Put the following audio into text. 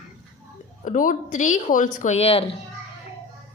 Root three whole square.